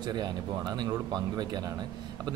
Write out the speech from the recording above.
ചെറിയ അനുഭവമാണ്, അത് നിങ്ങളോട് പങ്കുവെക്കാനാണ്. അപ്പോൾ.